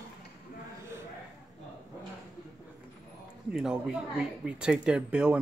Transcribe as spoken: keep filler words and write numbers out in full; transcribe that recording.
You know, we, we, we take their bill and